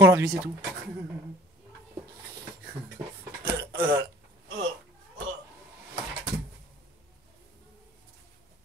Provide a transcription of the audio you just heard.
Aujourd'hui, c'est tout.